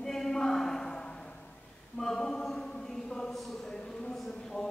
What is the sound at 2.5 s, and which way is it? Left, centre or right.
Choir, centre.